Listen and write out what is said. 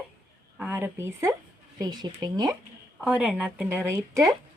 6 piece free shipping. ഒരെണ്ണത്തിന്റെ rate.